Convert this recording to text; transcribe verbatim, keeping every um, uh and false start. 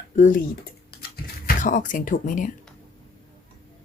Lead เขาออกเสียงถูกไหมเนี่ย?